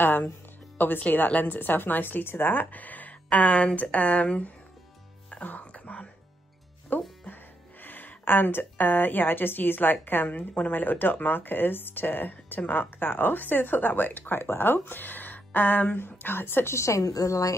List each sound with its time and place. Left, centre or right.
0.0 s speech: left
5.3 s music: left
6.9 s speech: left